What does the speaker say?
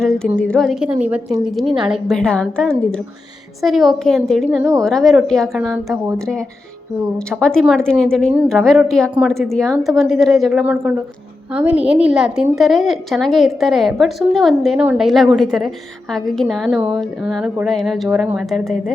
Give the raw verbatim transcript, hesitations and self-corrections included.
ತಿಂದಿದ್ರು, ಅದಕ್ಕೆ ನಾನು ಇವತ್ತು ತಿಂದಿದ್ದೀನಿ, ನಾಳೆಗೆ ಬೇಡ ಅಂತ ಅಂದಿದ್ದರು. ಸರಿ ಓಕೆ ಅಂತೇಳಿ ನಾನು ರವೆ ರೊಟ್ಟಿ ಹಾಕೋಣ ಅಂತ ಹೋದರೆ, ಇವರು ಚಪಾತಿ ಮಾಡ್ತೀನಿ ಅಂತೇಳಿ ನೀನು ರವೆ ರೊಟ್ಟಿ ಯಾಕೆ ಮಾಡ್ತಿದ್ದೀಯಾ ಅಂತ ಬಂದಿದ್ದಾರೆ ಜಗಳ ಮಾಡಿಕೊಂಡು. ಆಮೇಲೆ ಏನಿಲ್ಲ, ತಿಂತಾರೆ, ಚೆನ್ನಾಗೇ ಇರ್ತಾರೆ, ಬಟ್ ಸುಮ್ಮನೆ ಒಂದೇನೋ ಒಂದು ಡೈಲಾಗ್ ಹೊಡಿತಾರೆ. ಹಾಗಾಗಿ ನಾನು ನಾನು ಕೂಡ ಏನೋ ಜೋರಾಗಿ ಮಾತಾಡ್ತಾಯಿದ್ದೆ.